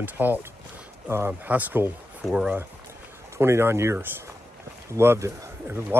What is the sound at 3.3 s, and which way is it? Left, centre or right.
Speech, right.